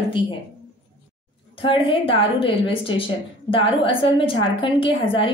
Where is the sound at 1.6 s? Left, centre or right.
Left.